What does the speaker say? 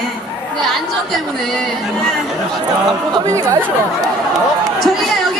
네, 안전 때문에. 저희가 여기.